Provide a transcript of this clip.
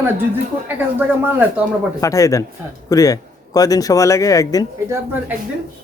না, যদি কেউ 1000 টাকা মাল নেয় তো আমরা পাঠাই। পাঠিয়ে দেন। হ্যাঁ। কুরিয়ায় কয়দিন সময় লাগে? একদিন? এটা আপনার একদিন।